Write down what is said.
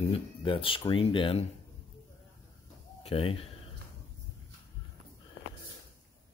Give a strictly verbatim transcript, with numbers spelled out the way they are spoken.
That's screened in. Okay.